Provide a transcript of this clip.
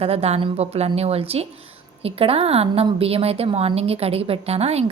కదా, దానిమ్మ పప్పులన్నీ ఒలిచి ఇక్కడ అన్నం బియ్యం అయితే మార్నింగే కడిగి పెట్టాను. ఇంకా.